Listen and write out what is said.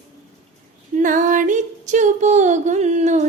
നാണിച്ചു പോകുന്നു.